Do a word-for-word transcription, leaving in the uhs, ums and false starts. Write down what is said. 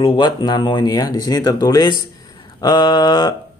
Watt nano ini ya. Di sini tertulis uh,